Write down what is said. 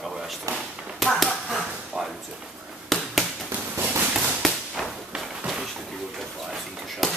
Կավի աշտը։ Պահելուց հետո։ Ինչ պիտի որտեղ պահես, ինքը շատ։